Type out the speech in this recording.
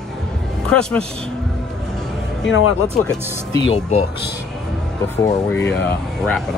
Christmas. You know what? Let's look at steel books before we wrap it up.